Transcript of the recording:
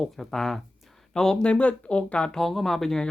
คชะตา นะผมในเมื่อโอกาสทองเข้ามาเป็นยังไง